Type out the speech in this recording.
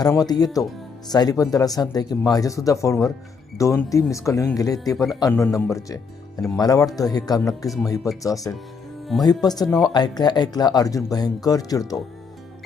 घरामध्ये येतो. सायली पण त्याला सांगते की माझ्यासुद्धा फोनवर 2-3 मिस कॉल येऊन गेले, ते पण अननोन नंबरचे, आणि मला वाटतं हे काम नक्कीच महिपतचं असेल. महिपतचं नाव ऐकल्या ऐकल्या अर्जुन भयंकर चिडतो.